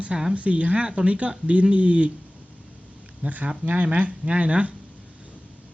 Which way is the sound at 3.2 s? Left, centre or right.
Right.